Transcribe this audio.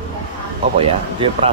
Apa ya? Duwe peran.